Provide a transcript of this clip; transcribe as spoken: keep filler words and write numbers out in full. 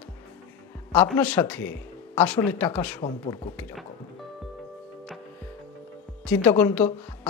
আপনার সাথে আসলে টাকার সম্পর্ক কীরকম চিন্তা করুন তো।